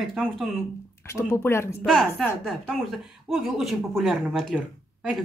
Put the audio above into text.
Потому что он... Что популярность Да, потому что Огил очень популярный батлер. Поехали.